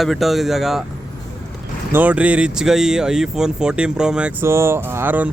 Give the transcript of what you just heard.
ಬಿಟ್ಟೋಗಿದ್ದಾಗ ನೋಡ್ರಿ, rich guy, iPhone 14 Pro Max, R1.